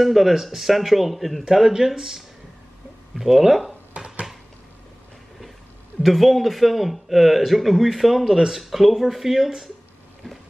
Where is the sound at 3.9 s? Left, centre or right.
Right.